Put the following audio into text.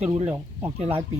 จะรุนแล้ว ออกจะหลายปี